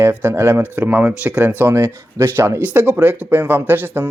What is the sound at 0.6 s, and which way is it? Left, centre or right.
Speech, right.